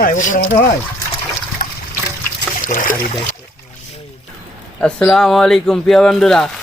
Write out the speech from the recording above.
আসসালামু আলাইকুম প্রিয় বন্ধুরা।